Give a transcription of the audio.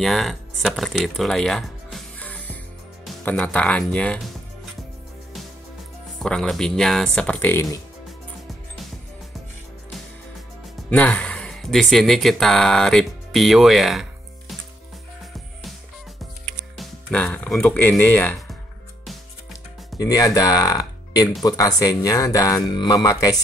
Ya, seperti itulah ya penataannya, kurang lebihnya seperti ini. Nah, di sini kita review ya. Nah, untuk ini ya, ini ada input AC-nya dan memakai.